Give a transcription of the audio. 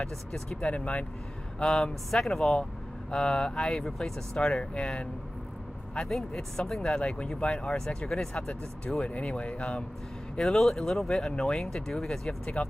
Just keep that in mind. Second of all, I replaced the starter, and I think it's something that, like, when you buy an RSX, you're gonna just have to just do it anyway. It's a little bit annoying to do because you have to take off